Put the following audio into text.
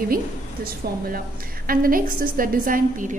Giving this formula. And the next is the design period.